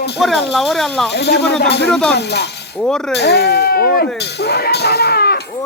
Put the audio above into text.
ওরে আল্লাহ, ওরে আল্লাহ, কি বিনোদন, বিনোদন। ওরে ওরে।